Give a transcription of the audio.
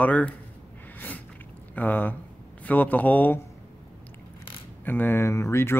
Water, fill up the hole, and then redrill.